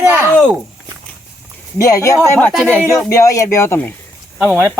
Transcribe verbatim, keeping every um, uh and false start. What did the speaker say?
બે હજાર તમે માથે બેસજો, બે યાર, બેહો તમે. આ મને.